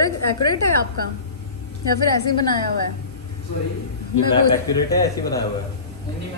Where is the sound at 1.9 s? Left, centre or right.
Left.